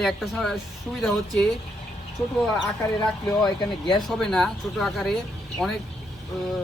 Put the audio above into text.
একটা সুবিধা হচ্ছে ছোট আকারে রাখলেও এখানে গ্যাস হবে না, ছোট আকারে অনেক।